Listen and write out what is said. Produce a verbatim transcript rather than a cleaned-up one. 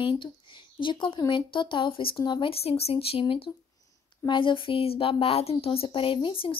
De comprimento total eu fiz com noventa e cinco centímetros, mas eu fiz babado, então eu separei vinte e cinco.